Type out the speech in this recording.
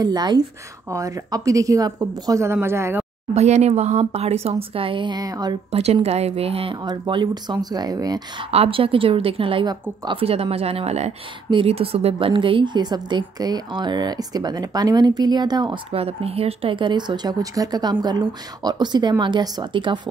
Live, और आप भी देखिएगा, आपको बहुत ज़्यादा मज़ा आएगा। भैया ने वहाँ पहाड़ी सॉन्ग्स गाए हैं और भजन गाए हुए हैं और बॉलीवुड सॉन्ग्स गाए हुए हैं। आप जाके ज़रूर देखना लाइव, आपको काफ़ी ज़्यादा मज़ा आने वाला है। मेरी तो सुबह बन गई ये सब देख के, और इसके बाद मैंने पानी वानी पी लिया था। और उसके बाद अपने हेयर स्टाइल करे, सोचा कुछ घर का काम कर लूँ, और उसी टाइम आ गया स्वाति का।